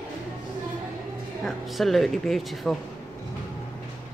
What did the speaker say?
Absolutely beautiful.